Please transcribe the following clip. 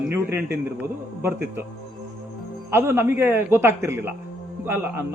Nutrient ಇಂದಿರ್ಬೋದು ಬರ್ತಿತ್ತು. ಅದು ನಮಗೆ ಗೊತ್ತಾಗ್ತಿರ್ಲಿಲ್ಲ ಅಲ್ಲ.